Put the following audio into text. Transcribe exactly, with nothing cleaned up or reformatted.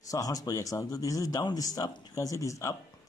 Sawhorse projection. So this is down, this is up. You can see this is up.